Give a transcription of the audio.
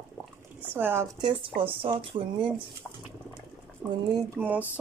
So I have taste for salt. We need more salt.